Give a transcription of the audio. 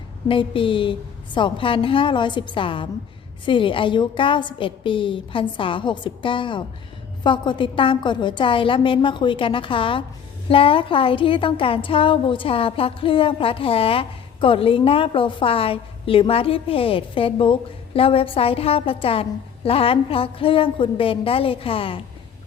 ในปี 2513 สิริอายุ 91 ปี พรรษา 69 ฝากกดติดตามกดหัวใจและเม้นต์มาคุยกันนะคะ และใครที่ต้องการเช่าบูชาพระเครื่องพระแท้ กดลิงก์หน้าโปรไฟล์ หรือมาที่เพจ Facebook และเว็บไซต์ท่าพระจันทร์ร้านพระเครื่องคุณเบนได้เลยค่ะ